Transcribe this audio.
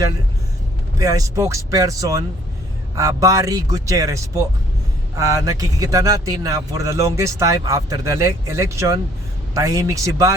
Spokesperson Barry Gutierrez po. Nakikita natin na for the longest time after the election, tahimik si Barry.